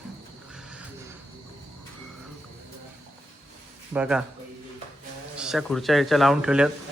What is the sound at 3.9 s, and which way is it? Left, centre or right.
Speech, centre.